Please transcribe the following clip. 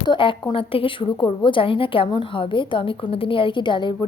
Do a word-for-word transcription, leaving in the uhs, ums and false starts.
তো এক কোণার থেকে শুরু করব, জানি না কেমন হবে। তো আমি কোনোদিনই আর কি ডালের বড়ি।